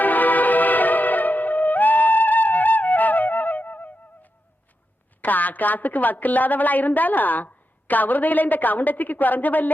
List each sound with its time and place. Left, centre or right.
0.0 s music: left
5.2 s a woman's voice: left